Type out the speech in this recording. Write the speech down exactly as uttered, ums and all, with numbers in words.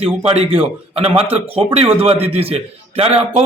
ઉપાડી ગયો અને માત્ર ખોપડી વધવા દીધી છે, ત્યારે આ બહુ.